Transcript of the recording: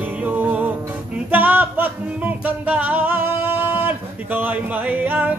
Iyo. Dapat mong tandaan, ikaw ay may.